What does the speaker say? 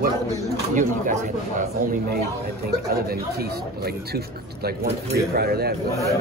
You guys had only made, I think, other than Keith, like 1 3 prior to that.